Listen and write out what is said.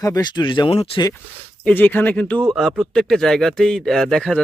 বেশ জরুরি। যেমন হচ্ছে এই যে এখানে কিন্তু প্রত্যেকটা জায়গাতেই দেখা যাচ্ছে।